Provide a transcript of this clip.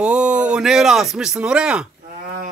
Oo, o ne öyle asmışsın oraya?